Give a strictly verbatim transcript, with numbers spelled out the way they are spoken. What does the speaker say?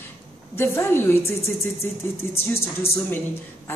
The value, it, it, it, it, it, it, it's used to do so many.